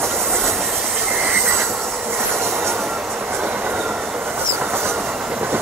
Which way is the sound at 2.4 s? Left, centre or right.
Right.